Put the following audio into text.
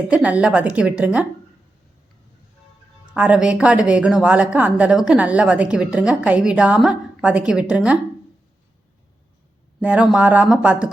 நல்லா வதக்கி விட்டுருங்க. அரை வேக்காடு வேகணும் வாழைக்காய், அந்த அளவுக்கு நல்லா வதக்கி விட்டுருங்க. கைவிடாமல் வதக்கி விட்டுருங்க. நிறம் மாறாமல் பார்த்து.